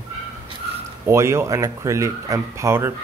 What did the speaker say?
Oil and acrylic and powder